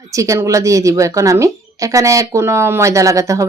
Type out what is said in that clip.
চিকেনগুলো দিয়ে দিব এখন আমি। এখানে কোনো ময়দা লাগাতে হবে।